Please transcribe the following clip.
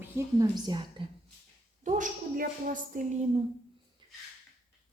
Необхідно взяти дошку для пластиліну.